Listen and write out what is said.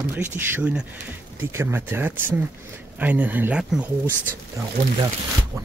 Richtig schöne, dicke Matratzen, einen Lattenrost darunter und